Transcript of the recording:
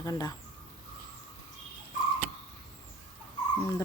കണ്ടോ? എന്താ?